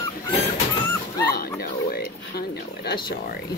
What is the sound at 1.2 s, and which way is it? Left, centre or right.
Dog, left.